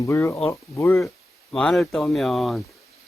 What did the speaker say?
물 마늘 따오면.